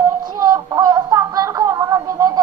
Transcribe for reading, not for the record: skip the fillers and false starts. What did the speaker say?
Peki bu yasakları koymanın bir nedeni